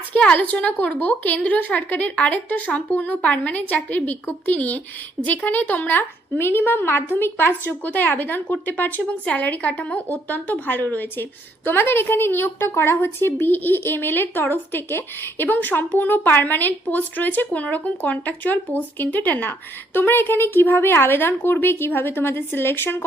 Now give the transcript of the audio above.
আজকে আলোচনা করব কেন্দ্রীয় সরকারের আরেকটা সম্পূর্ণ পার্মানেন্ট চাকরির বিজ্ঞপ্তি নিয়ে, যেখানে তোমরা মিনিমাম মাধ্যমিক পাস যোগ্যতায় আবেদন করতে পারছো এবং স্যালারি কাঠামো অত্যন্ত ভালো রয়েছে। তোমাদের এখানে নিয়োগটা করা হচ্ছে বিইএমএল এর তরফ থেকে এবং সম্পূর্ণ পার্মানেন্ট পোস্ট রয়েছে, কোনো রকম কন্ট্রাকচুয়াল পোস্ট কিন্তু এটা না। তোমরা এখানে কিভাবে আবেদন করবে, কিভাবে তোমাদের সিলেকশন